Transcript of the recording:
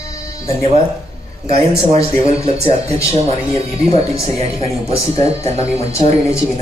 धन्यवाद. गायन समाज देवल क्लबचे अध्यक्ष माननीय VB Patil sir या ठिकाणी उपस्थित आहेत. त्यांना मी मंचावर येण्याची विनंती.